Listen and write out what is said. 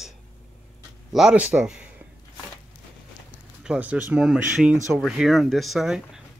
A lot of stuff. Plus there's more machines over here on this side.